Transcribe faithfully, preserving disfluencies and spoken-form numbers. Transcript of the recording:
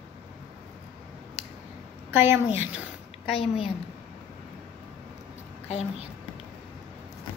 Kaya mo yan. Kaya mo yan. Kaya mo yan.